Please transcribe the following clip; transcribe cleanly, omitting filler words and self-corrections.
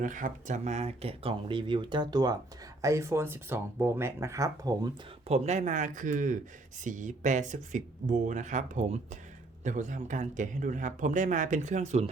นะครับจะมาแกะกล่องรีวิวเจ้าตัว iPhone 12 Pro Max นะครับผมได้มาคือสี Pacific Blue นะครับผม เดี๋ยวผมจะทำการแกะให้ดูนะครับ ผมได้มาเป็นเครื่องศูนย์